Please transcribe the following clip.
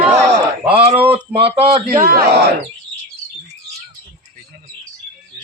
ভারত মাতা কি।